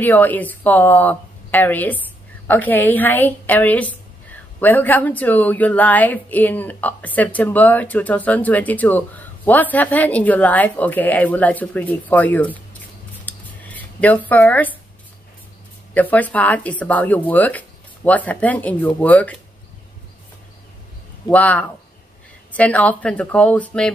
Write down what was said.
Video is for Aries. Okay, hi Aries. Welcome to your life in September 2022. What's happened in your life? Okay, I would like to predict for you. The first part is about your work. What's happened in your work? Wow. Ten of Pentacles. Maybe.